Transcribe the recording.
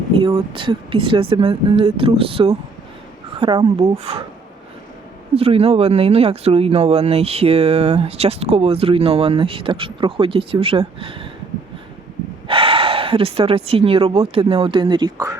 І от після землетрусу храм був зруйнований, ну як зруйнований, частково зруйнований, так що проходять вже реставраційні роботи не один рік.